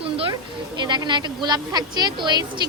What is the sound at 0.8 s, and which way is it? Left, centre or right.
A woman's voice, centre.